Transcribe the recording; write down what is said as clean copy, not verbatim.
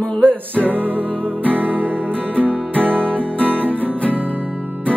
Melissa.